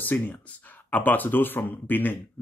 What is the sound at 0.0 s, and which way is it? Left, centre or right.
Speech, left.